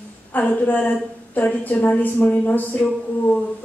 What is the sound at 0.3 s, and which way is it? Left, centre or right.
A woman's voice, left.